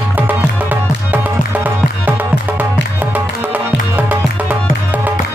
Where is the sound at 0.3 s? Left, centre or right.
Right.